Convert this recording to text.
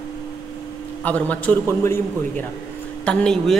அவர் மற்றொரு பொன்மொழியும் கூறுகிறார். தன்னை உயர்.